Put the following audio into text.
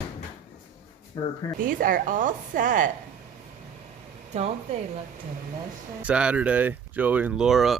These are all set. Don't they look delicious? Saturday, Joey and Laura